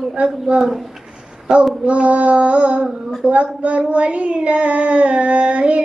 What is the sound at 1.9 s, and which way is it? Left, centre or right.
Child singing, right.